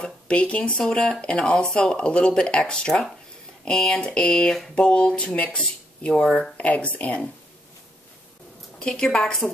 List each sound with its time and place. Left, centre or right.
0.0 s speech: centre
6.5 s speech: left
8.7 s speech: centre